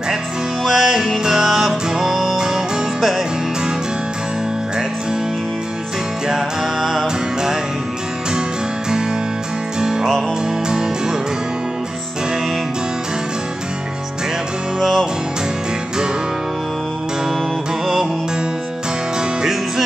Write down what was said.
That's the way love goes, babe. That's the music God made for all the world to sing. It's never old, it grows. Who's